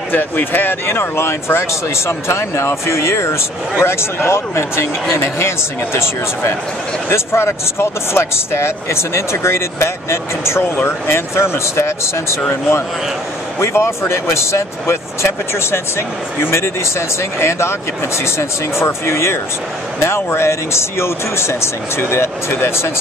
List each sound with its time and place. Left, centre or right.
0.1 s speech: left
7.1 s speech: left
13.6 s speech: left